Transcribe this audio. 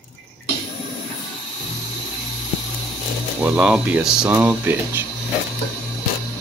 Well, I'll be a son of a bitch.